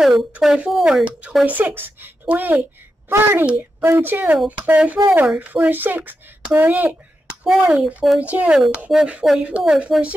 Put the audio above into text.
24, 26, 28, 30, 32, 34, 46, 48, 40, 42, 44, 46.